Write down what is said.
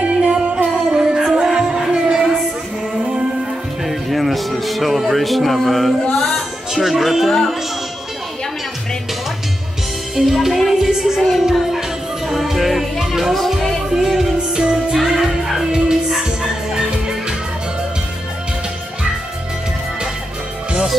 Okay, again, this is a celebration of a third birthday. Birthday, yes.